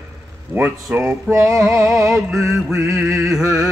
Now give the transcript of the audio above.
What so proudly we hailed.